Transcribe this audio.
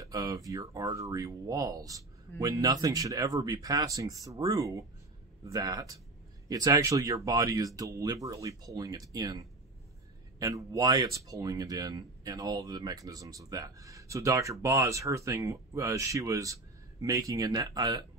Of your artery walls when nothing should ever be passing through that. It's actually your body is deliberately pulling it in, and why it's pulling it in, and all the mechanisms of that. So Dr. Boz, her thing, she was making